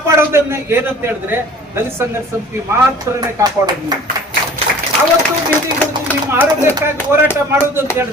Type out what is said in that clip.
ಕಾಪಾಡೋದನ್ನ ಏನಂತ ಹೇಳಿದ್ರೆ ದಲಿತ ಸಂಘರ್ಷ ಸಮಿತಿ ಮಾತ್ರನೇ ಕಾಪಾಡೋದು. ನೀವು ಅವತ್ತು ಬೀದಿಗಿಳಿದು ನಿಮ್ಮ ಆರೋಗ್ಯಕ್ಕಾಗಿ ಹೋರಾಟ ಮಾಡೋದು ಅಂತ ಹೇಳಿದ್ರೆ.